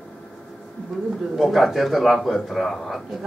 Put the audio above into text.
B, D, O catetă la pătrat.